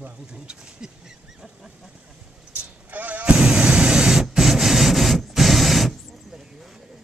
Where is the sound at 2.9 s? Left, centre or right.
Right; by 6.7 s centre.